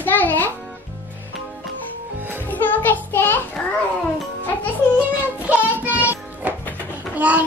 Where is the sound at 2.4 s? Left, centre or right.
Left.